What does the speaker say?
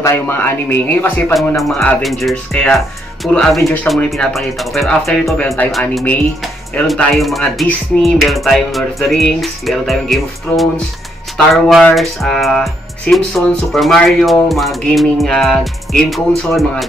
Tayong mga anime. Ngayon kasi panahon ng mga Avengers, kaya puro Avengers lang muna yung pinapakita ko. Pero after nito, meron tayong anime, meron tayong mga Disney, meron tayong Lord of the Rings, meron tayong Game of Thrones, Star Wars, Simpsons, Super Mario, mga gaming, game console, mga